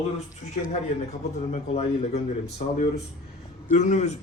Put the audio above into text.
Oluruz. Türkiye'nin her yerine kapatılma kolaylığıyla gönderim sağlıyoruz. Ürünümüz